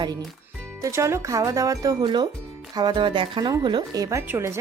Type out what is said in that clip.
পারিনি। তো চলো, খাওয়া দাওয়া তো হলো, খাওয়া দাওয়া দেখানো হলো, এবার চলে যাই।